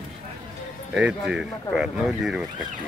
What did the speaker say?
Эти по 1 лире вот такие.